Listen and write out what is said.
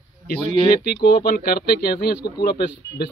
इस खेती को अपन करते कैसे हैं, इसको पूरा।